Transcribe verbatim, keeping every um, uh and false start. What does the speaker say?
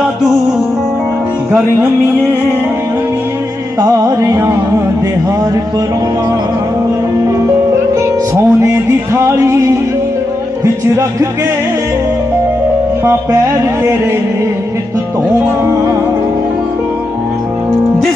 जादू गर अम्मिए तारियां दे हार परोवां, सोने दी थाली विच रख के मां पैर तेरे नित धोवां।